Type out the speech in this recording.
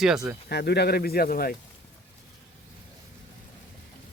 আছে। হ্যাঁ, দুইটা করে বিচি আছে ভাই।